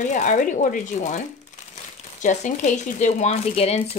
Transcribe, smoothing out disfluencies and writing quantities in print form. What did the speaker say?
Yeah, I already ordered you one, just in case you did want to get into